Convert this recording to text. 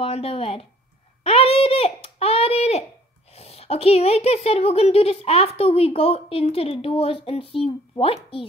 On the red. I did it! I did it! Okay, like I said, we're gonna do this after we go into the doors and see what is.